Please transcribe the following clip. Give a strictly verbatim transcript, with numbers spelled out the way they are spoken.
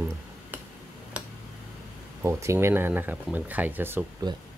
โหทิ้งไว้นานนะครับ เหมือนไข่จะสุกด้วย